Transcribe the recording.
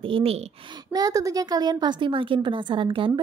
Ini. Nah, tentunya kalian pasti makin penasaran kan?